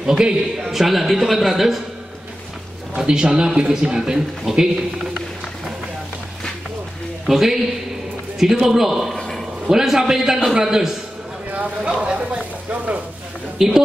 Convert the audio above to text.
Okay, inshallah. Dito kay brothers. At inshallah, bigkasin natin. Okay? Okay? Sino pa, bro? Walang sapilitan to, brothers. Ito.